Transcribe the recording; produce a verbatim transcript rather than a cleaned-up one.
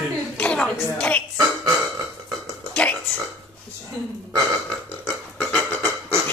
Get it, Rox, get it! Get it!